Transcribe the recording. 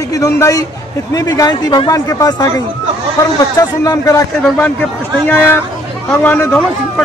की धुंधाई इतनी भी गाय थी भगवान के पास आ गई, पर वो बच्चा सुनाम करा के भगवान के पास नहीं आया। भगवान ने दोनों।